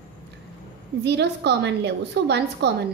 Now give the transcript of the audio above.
Zeros common లేవు, so once common.